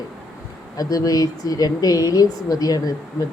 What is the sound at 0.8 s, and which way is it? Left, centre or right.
A woman's voice, left.